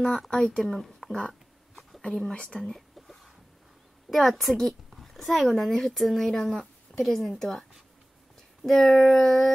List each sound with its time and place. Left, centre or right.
0.0 s speech: centre
0.7 s a sound: centre
2.3 s speech: left
2.6 s whispering: centre
4.1 s a woman's voice: centre